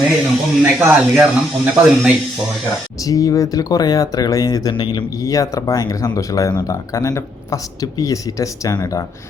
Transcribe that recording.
നമുക്ക് 1:15 കയറണം, 1:11 പോകാം. ജീവിതത്തിൽ കുറേ യാത്രകൾ ചെയ്തിട്ടുണ്ടെങ്കിലും ഈ യാത്ര ഭയങ്കര സന്തോഷമുള്ളായിരുന്നു കേട്ടോ. കാരണം എന്റെ ഫസ്റ്റ് PSC ടെസ്റ്റാണ് കേട്ടോ.